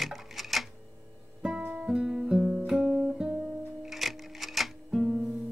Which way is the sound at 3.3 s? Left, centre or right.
Centre.